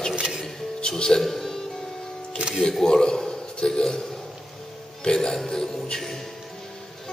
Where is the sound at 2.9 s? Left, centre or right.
Left.